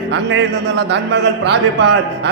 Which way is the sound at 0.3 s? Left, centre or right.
Right.